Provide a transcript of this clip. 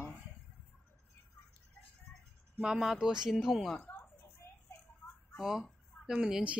妈妈多心痛啊！哦，这么年轻。